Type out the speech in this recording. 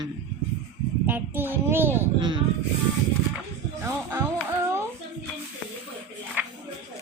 แต่ตีนี่ อืม เอาเอาเอา